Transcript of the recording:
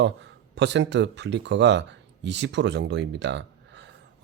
퍼센트 flicker가 20% 정도입니다.